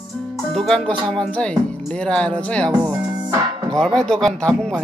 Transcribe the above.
दोकानको सामान चाहिँ लिएर आएर चाहिँ अब घरमै दोकान थापौँ।